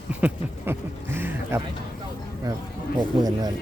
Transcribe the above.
ครับ ครับ 60,000 เงิน